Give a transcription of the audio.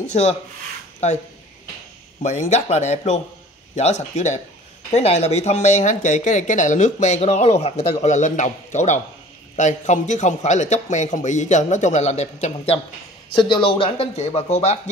Xưa. Đây, miệng rất là đẹp luôn, dở sạch chữ đẹp. Cái này là bị thâm men hả anh chị? Cái này là nước men của nó luôn, hoặc người ta gọi là lên đồng, chỗ đồng. Đây, không chứ không phải là chóc men, không bị gì hết trơn. Nói chung là làm đẹp 100%. Xin giao lưu đến các anh chị và cô bác.